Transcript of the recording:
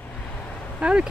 Out of